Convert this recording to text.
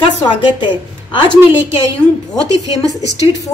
का स्वागत है। आज मैं लेके आई हूँ बहुत ही famous street food.